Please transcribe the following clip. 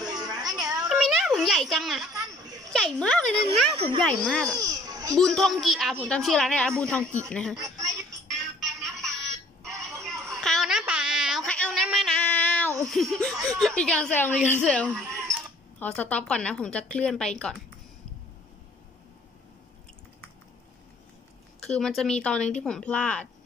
ทำไมหน้าผมใหญ่จังอะ ใหญ่มากเลยนะหน้าผมใหญ่มากอะบุญทองกิอ่ะผมจำชื่อร้านได้แล้วบุญทองกินะฮะ ใครเอาน้ำเปล่าใครเอาน้ำมะนาว มีการแซวมีการแซว ขอ stop ก่อนนะ ผมจะเคลื่อนไปก่อน คือมันจะมีตอนหนึ่งที่ผมพลาด